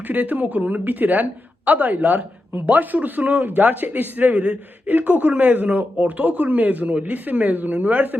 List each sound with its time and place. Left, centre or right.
0.1 s a woman's voice: right